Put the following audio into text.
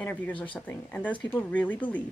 Interviewers or something, and those people really believe.